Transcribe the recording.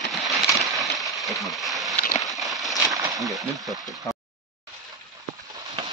ಹಂಗೆ ನಿಲ್ಸು ಅಷ್ಟೇ.